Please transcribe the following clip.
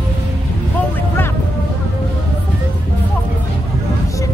Holy crap! Fuck. Shit.